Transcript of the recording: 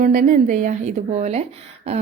അതുകൊണ്ട് തന്നെ എന്ത് ചെയ്യുക, ഇതുപോലെ.